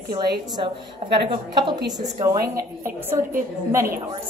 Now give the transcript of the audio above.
So I've got a couple pieces going, so many hours.